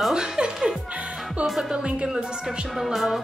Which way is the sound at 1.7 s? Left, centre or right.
Right.